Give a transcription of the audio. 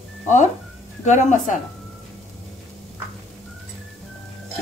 और गरम मसाला।